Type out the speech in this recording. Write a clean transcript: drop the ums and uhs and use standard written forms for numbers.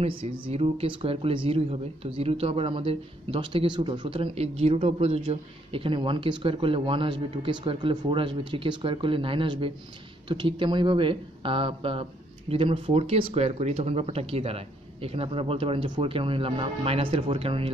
নিচ্ছি জিরোকে স্কোয়ার করলে জিরোই হবে, তো জিরো তো আবার আমাদের 10 থেকে ছোটো, সুতরাং এই জিরোটাও প্রযোজ্য। এখানে ওয়ানকে স্কোয়ার করলে ওয়ান আসবে, টুকে স্কোয়ার করলে ফোর আসবে, থ্রিকে স্কোয়ার করলে নাইন আসবে। তো ঠিক তেমনইভাবে যদি আমরা ফোরকে স্কোয়ার করি তখন ব্যাপারটা কী দাঁড়ায়? এখানে আপনারা বলতে পারেন যে ফোর কেন নিলাম না, মাইনাসের ফোর কেন নিলাম।